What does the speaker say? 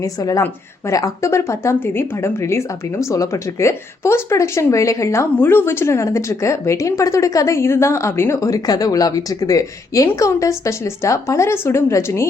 சொல்லலாம். வர அக்டோபர் 10ஆம் தேதி படம் ரிலீஸ் அப்படின்னு சொல்லப்பட்டிருக்கு. போஸ்ட் ப்ரொடக்ஷன் வேலைகள்லாம் முழு வீச்சுல நடந்துட்டு இருக்கு. வேட்டையன் படத்தோட கதை இதுதான் அப்படின்னு ஒரு கதை உலாவிட்டு இருக்குது. என்கவுண்டர் ஸ்பெஷலிஸ்டா பலர சுடும் ரஜினி.